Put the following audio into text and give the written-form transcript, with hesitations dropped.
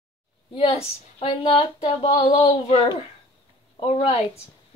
Yes, I knocked them all over. Alright.